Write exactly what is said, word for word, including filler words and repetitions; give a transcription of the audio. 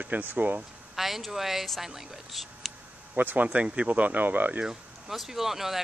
In school? I enjoy sign language. What's one thing people don't know about you? Most people don't know that.